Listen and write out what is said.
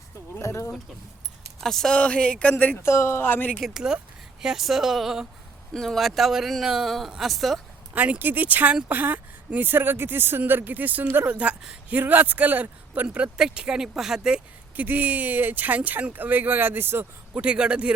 तर असं हे एकंदरीत अमेरिकेतलं हे असं वातावरण असतं. आणि किती छान पहा निसर्ग, किती सुंदर, किती सुंदर हिरवाच कलर, पण प्रत्येक ठिकाणी पाहते किती छान छान वेगवेगळा दिसतो. कुठे गडद हिरवा.